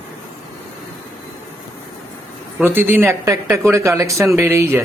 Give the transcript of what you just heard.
প্রতিদিন একটা একটা করে কালেকশন বেড়েই যায়।